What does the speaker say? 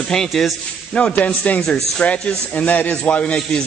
The paint is no dents, stings, or scratches, and that is why we make these.